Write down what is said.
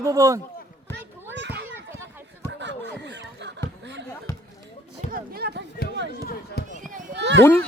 15번. 못.